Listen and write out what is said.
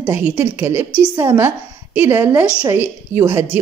تنتهي تلك الابتسامة إلى لا شيء يهدئ.